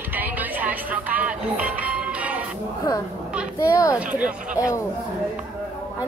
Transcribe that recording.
Tem R$ 2 trocado? Tem outro, é o.